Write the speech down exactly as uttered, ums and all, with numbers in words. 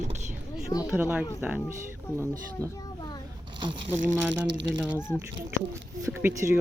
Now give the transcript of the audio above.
Şu mataralar güzelmiş, kullanışlı. Aslında bunlardan bize lazım çünkü çok sık bitiriyor.